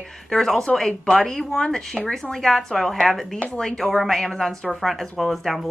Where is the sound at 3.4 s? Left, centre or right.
Centre.